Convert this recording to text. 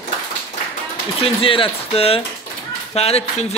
Üçüncü yerə çıxdı. Fərid üçüncü.